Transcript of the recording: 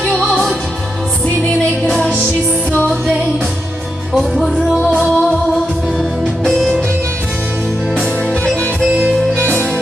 Сини найкращі сотень оборон.